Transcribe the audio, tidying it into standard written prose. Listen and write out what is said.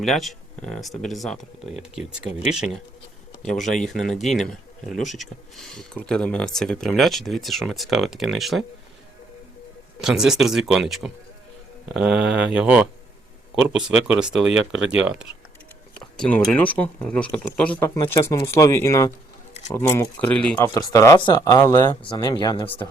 Випрямляч, стабілізатор. То є такі цікаві рішення. Я вважаю їх ненадійними. Релюшечка. Відкрутили ми ось цей випрямляч. Дивіться, що ми цікаве таке знайшли. Транзистор з віконечком. Його корпус використали як радіатор. Так, кинув релюшку. Релюшка тут теж так на чесному слові і на одному крилі. Автор старався, але за ним я не встигав.